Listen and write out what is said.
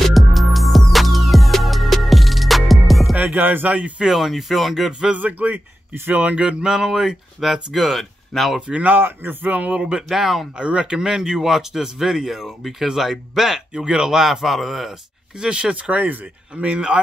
Hey guys, how you feeling? You feeling good physically? You feeling good mentally? That's good. Now, if you're not and you're feeling a little bit down, I recommend you watch this video because I bet you'll get a laugh out of this. Because this shit's crazy. I mean,